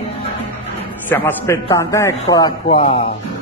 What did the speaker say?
Stiamo aspettando, eccola qua.